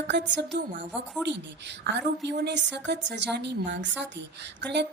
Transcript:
સખત શબ્દોમાં વખોડીને આરોપીઓને સખત સજાની માંગ સાથે કલેક્ટર.